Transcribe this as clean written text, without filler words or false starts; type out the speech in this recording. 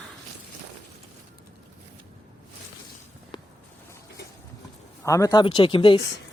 Ahmet abi, çekimdeyiz.